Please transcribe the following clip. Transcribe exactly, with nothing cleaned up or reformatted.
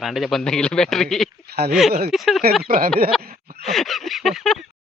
रांड्याच्या बंद केलं बॅटरी. खाली.